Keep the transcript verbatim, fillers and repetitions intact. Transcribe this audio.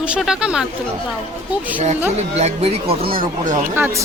দুশো টাকা মাত্র, বাও, খুব সুন্দর। অ্যাকচুয়ালি ব্ল্যাকবেরি কটনের উপরে হবে। আচ্ছা।